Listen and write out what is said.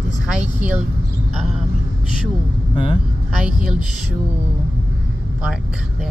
This high-heeled shoe. Huh? High-heeled shoe park there.